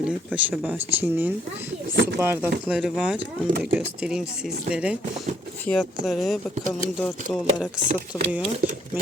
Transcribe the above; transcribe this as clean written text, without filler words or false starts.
Paşabahçe'nin su bardakları var. Onu da göstereyim sizlere. Fiyatları bakalım, dörtlü olarak satılıyor.